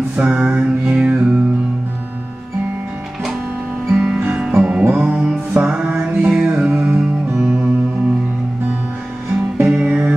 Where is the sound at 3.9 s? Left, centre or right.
Centre.